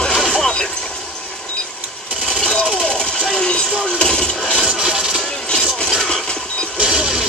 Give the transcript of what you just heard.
Planted.